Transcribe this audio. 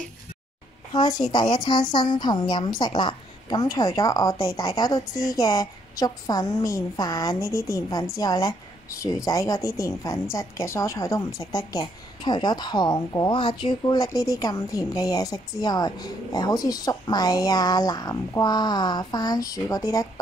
開始第一餐生酮飲食啦。咁除咗我哋大家都知嘅粥粉麵飯呢啲澱粉之外呢，薯仔嗰啲澱粉質嘅蔬菜都唔食得嘅。除咗糖果啊、朱古力呢啲咁甜嘅嘢食之外，好似粟米啊、南瓜啊、番薯嗰啲呢。